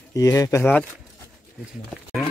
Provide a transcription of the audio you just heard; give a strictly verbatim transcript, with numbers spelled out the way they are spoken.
ये है प्रहलाद।